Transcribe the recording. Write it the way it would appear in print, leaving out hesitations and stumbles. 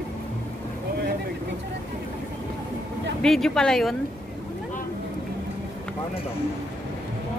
Video pala yun. Paano daw?